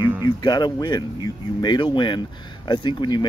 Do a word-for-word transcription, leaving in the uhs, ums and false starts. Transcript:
You, you've got to win. You, you made a win. I think when you make